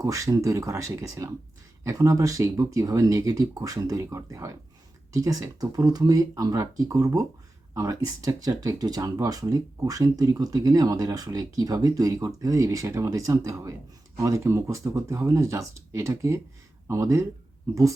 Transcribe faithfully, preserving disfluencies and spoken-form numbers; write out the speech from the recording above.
Question তৈরি করা শিখেছিলাম। এখন আমরা শিখব কীভাবে নেগেটিভ কোশ্চেন তৈরি করতে হয়, ঠিক আছে? তো প্রথমে আমরা কি করব, আমরা স্ট্রাকচারটা একটু জানবো। আসলে কোশ্চেন তৈরি করতে গেলে আমাদের আসলে কিভাবে তৈরি করতে হয়, এই বিষয়টা আমাদের জানতে হবে। আমাদেরকে মুখস্থ করতে হবে না, জাস্ট এটাকে আমাদের বুঝতে।